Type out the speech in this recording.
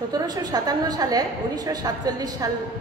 1757 সালে 1947 সাল।